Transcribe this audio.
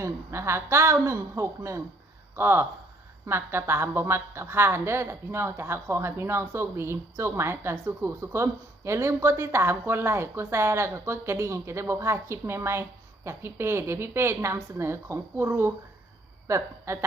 1นะคะ 9161 ก็ มักกะตามบ่มักกะผ่านเด้อแต่พี่น้องจ๋าขอให้พี่น้องโชคดีโชคหมายกันสุขุสุขคนอย่าลืมกดติดตามกดไลค์กดแชร์แล้วก็กดกระดิ่งจะได้บ่พลาดคลิปใหม่ๆจากพี่เป้เดี๋ยวพี่เป้นำเสนอของกูรู แบบอาจ